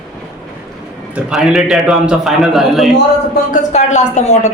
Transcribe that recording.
तर finally tattoo आमचा final झालेला आहे. मोराचा पंखच काढला असता मोठा.